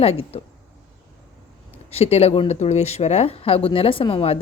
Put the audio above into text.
ಲಾಗಿತ್ತು. ಶಿಥಿಲಗೊಂಡ ತುಳುವೇಶ್ವರ ಹಾಗೂ ನೆಲಸಮವಾದ.